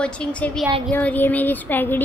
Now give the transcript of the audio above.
Coaching से भी आ गया और ये मेरी स्पैगेटी।